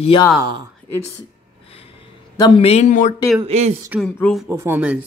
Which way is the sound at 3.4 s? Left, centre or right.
Right.